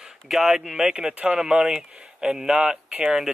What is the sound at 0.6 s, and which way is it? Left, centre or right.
Speech, centre.